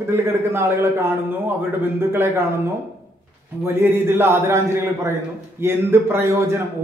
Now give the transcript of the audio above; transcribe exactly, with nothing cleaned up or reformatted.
ഹോസ്പിറ്റലിൽ കിടക്കുന്ന ആളുകളെ കാണുന്നു, അവരുടെ ബന്ധുക്കളെ കാണുന്നു, വലിയ രീതിയിലുള്ള ആദരാഞ്ജലികൾ പറയുന്നു. എന്ത് പ്രയോജനം?